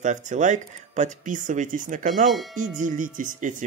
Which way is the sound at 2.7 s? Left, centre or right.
Right.